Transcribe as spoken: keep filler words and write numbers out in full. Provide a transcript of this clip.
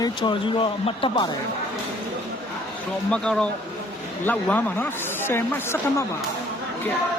ချော်ကြီးတော့အမှတ်တက်ပါတယ်တော့အမှတ်ကတော့လက်ဝမ်းပါနော်ဆယ်မှတ်ဆယ့်တစ်မှတ်ပါကဲ။